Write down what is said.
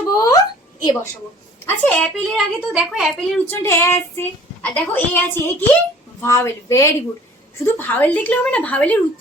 এ বসাবো। আচ্ছা, অ্যাপেলের আগে তো দেখো অ্যাপেলের উচ্চারণটা এ আসছে, আর দেখো এ আছে, এ কি? Vowel. Very good. শুধু ভাওয়েল দেখলে হবে না, ভাওয়েলের।